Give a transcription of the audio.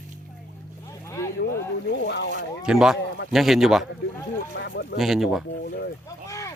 เห็นบ่ยังเห็นอยู่บ่ ยังเห็นอยู่บ่